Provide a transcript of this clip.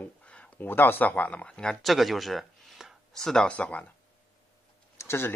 5道色环了嘛。你看这个就是4道色环的，这是。